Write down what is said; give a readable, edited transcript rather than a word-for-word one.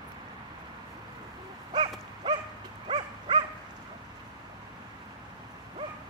(no speech)